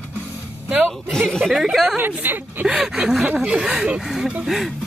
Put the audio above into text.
Nope. Here he comes.